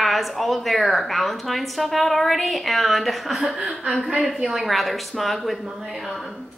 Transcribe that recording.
Has all of their Valentine's stuff out already, and I'm kind of feeling rather smug with my